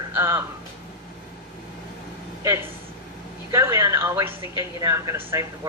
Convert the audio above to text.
You go in always thinking, you know, I'm going to save the world.